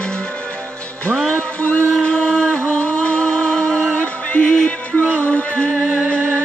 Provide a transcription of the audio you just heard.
But will our heart be broken?